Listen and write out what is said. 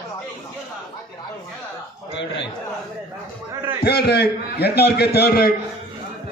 Third raid. Third raid, NRK third raid.